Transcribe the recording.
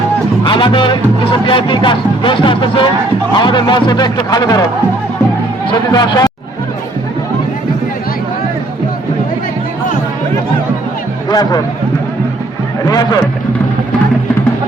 আমাদের কিছু VIP guest আসতেছে, আমাদের মঞ্চটা একটু খালি করো। সেটি দর্শক রিয়াজুল, রিয়াজুল।